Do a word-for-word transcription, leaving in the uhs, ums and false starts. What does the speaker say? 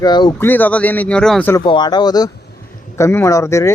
ಈಗ ಉಕ್ಲಿದ ಅದ ಏನೈತಿ ನೋಡ್ರಿ, ಒಂದು ಸ್ವಲ್ಪ ವಾಡೋದು ಕಮ್ಮಿ ಮಾಡೋರ್ದಿರಿ.